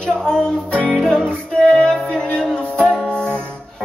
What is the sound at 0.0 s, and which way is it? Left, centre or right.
Music, centre.